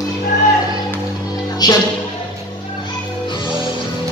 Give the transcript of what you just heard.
Shot.